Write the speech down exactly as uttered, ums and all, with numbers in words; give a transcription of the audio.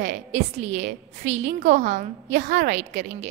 है, इसलिए फीलिंग को हम यहाँ राइट करेंगे।